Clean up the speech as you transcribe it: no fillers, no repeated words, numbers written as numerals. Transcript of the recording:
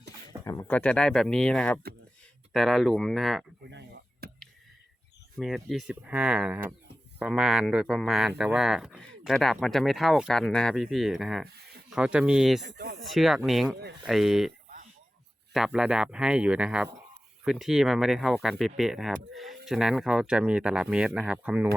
มันก็จะได้แบบนี้นะครับ แต่ละหลุมนะฮะ เมตร 25นะครับ ประมาณโดยประมาณแต่ว่าระดับมันจะไม่เท่ากันนะครับพี่ๆนะฮะเขาจะมีเชือกนิ้งไอ จับระดับให้อยู่นะครับ พื้นที่มันไม่ได้เท่ากันเป๊ะๆนะครับ ฉะนั้นเขาจะมีตลับเมตรนะครับคำนวณ